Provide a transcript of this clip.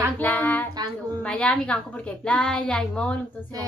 Cancún, Miami, Cancún, porque hay playa, hay mall, entonces.